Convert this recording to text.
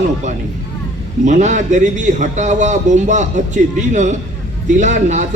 पाणी. मना गरिबी हटावा बोंबा अच्छे दिन, तिला नाच.